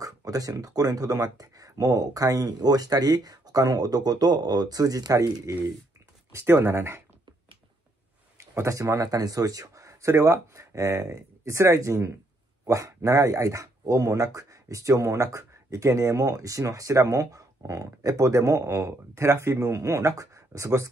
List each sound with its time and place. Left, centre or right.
0.0 s speech: right
6.3 s speech: right
8.4 s speech: right